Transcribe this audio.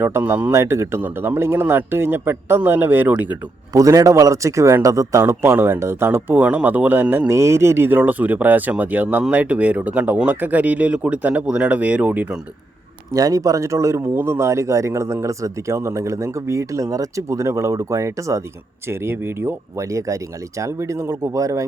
വേരോട്ടം നന്നായിട്ട് കിട്ടുന്നുണ്ട്. നമ്മളിങ്ങനെ നട്ട് കഴിഞ്ഞാൽ പെട്ടെന്ന് തന്നെ വേരോടി കിട്ടും. പുതിനയുടെ വളർച്ചയ്ക്ക് വേണ്ടത് തണുപ്പാണ് വേണ്ടത്. തണുപ്പ് വേണം, അതുപോലെ തന്നെ നേരിയ രീതിയിലുള്ള സൂര്യപ്രകാശം മതി, അത് നന്നായിട്ട് വേരോടും. കണ്ടോ, ഉണക്ക കരിയിലയിൽ കൂടി തന്നെ പുതിനയുടെ വേരോടിയിട്ടുണ്ട്. ഞാനീ പറഞ്ഞിട്ടുള്ള ഒരു 3-4 കാര്യങ്ങൾ നിങ്ങൾ ശ്രദ്ധിക്കാവുന്നുണ്ടെങ്കിൽ നിങ്ങൾക്ക് വീട്ടിൽ നിറച്ച് പുതിന വിളവെടുക്കാനായിട്ട് സാധിക്കും. ചെറിയ വീഡിയോ, വലിയ കാര്യങ്ങൾ. ഈ ചാനൽ വീഡിയോ നിങ്ങൾക്ക് ഉപകാരമായി.